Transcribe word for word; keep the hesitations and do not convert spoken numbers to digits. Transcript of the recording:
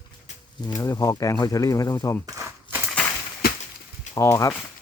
นี่ครับจะพอแกงหอยเชอรี่ไหมท่านผู้ชม พอครับ